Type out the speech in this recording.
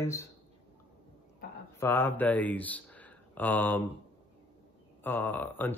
5 days.